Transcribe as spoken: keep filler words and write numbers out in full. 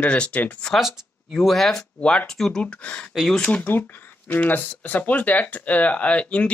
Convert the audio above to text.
Understand. First you have what you do, you should do. Mm, suppose that uh, in.